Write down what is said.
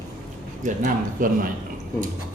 เวียดนามก็ส่วนหน่อย